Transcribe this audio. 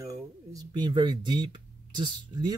It's being very deep. Just leave.